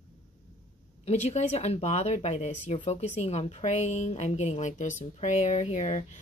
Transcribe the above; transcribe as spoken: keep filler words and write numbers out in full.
But you guys are unbothered by this. You're focusing on praying. I'm getting like there's some prayer here.